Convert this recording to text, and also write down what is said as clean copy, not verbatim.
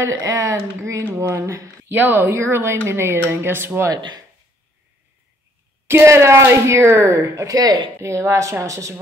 Red and green one. Yellow, you're eliminated, and guess what? Get out of here! Okay, last round, it's just